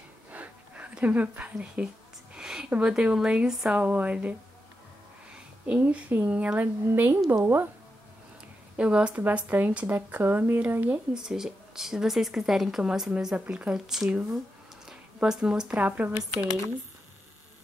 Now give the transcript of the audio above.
Olha minha parede. Eu botei um lençol, olha. Enfim, ela é bem boa. Eu gosto bastante da câmera e é isso, gente. Se vocês quiserem que eu mostre meus aplicativos, eu posso mostrar pra vocês.